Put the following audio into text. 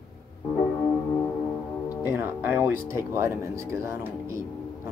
And I always take vitamins because I don't eat.